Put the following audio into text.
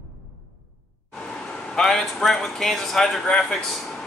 Hi, it's Brent with Kansas Hydrographix.